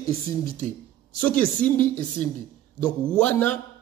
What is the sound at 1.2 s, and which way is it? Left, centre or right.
A man's voice, centre.